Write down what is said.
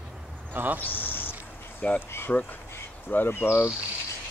Uh-huh. That crook right above.